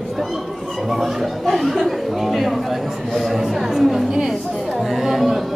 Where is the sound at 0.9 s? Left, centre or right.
Centre.